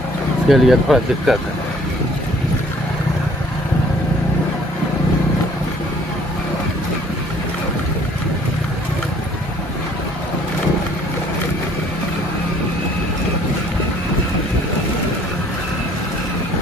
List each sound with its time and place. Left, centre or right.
0.5 s speech: centre